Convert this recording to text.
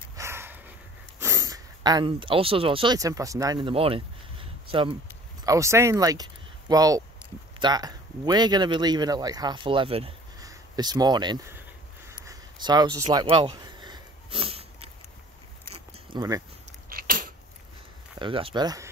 And also as well, it's only 10 past 9 in the morning. So I was saying, like, well, that we're going to be leaving at like half 11 this morning. So I was just like, well, a minute. There we go, that's better.